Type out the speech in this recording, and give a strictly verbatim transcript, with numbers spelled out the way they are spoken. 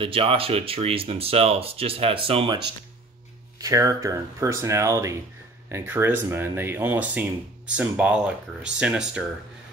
The Joshua trees themselves just had so much character and personality and charisma, and they almost seemed symbolic or sinister.